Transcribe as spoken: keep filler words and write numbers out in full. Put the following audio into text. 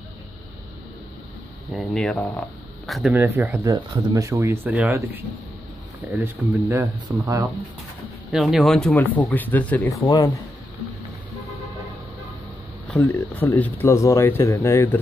يعني راه خدمنا فيه واحد الخدمة شوية سريعة، داكشي علاش كملناه في النهار. يعني ها أنتم الفوق اش درت الاخوان، خلي خلي جبت la زوراي حتى لهنايا. درت.